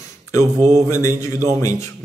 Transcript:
Eu vou vender individualmente.